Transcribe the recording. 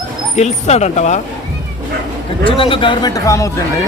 గెలుస్తాడంటవా? ఖచ్చితంగా government form అవుతుంది.